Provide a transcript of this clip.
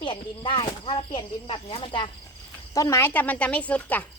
ปลี่ยนดินได้ถ้าเราเปลี่ยนดินแบบเนี้ยมันจะ ต้นไม้มันจะไม่ทรุดจ้ะ